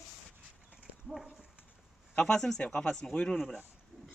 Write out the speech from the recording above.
Kafasını sev, kafasını, kuyruğunu bırak.